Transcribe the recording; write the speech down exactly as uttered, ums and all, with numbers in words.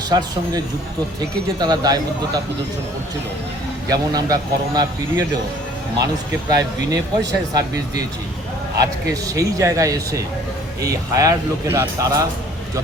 পেশার সঙ্গে যুক্ত থেকে যে তারা দায়বদ্ধতা প্রদর্শন করছিল, যেমন আমরা করোনা পিরিয়ডেও মানুষকে প্রায় বিনে পয়সায় সার্ভিস দিয়েছি, আজকে সেই জায়গায় এসে এই হায়ার লোকেরা তারা।